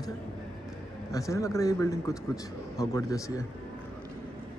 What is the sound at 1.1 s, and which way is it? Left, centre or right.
A man's voice, centre.